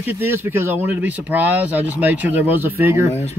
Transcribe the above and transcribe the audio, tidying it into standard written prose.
Look at this because I wanted to be surprised. I just made sure there was a figure.